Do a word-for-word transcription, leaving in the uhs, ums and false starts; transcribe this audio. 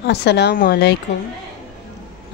আসসালামু আলাইকুম।